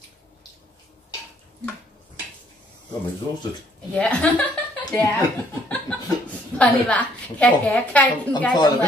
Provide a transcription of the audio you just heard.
I'm exhausted. Yeah. พอนี่ละแค่แกไก่กินไก่ I'm tired of